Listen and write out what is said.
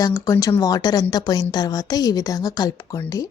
కొంచెం వాటర్ అంతా పోయిన తర్వాత ఈ విధంగా కలుపుకోండి.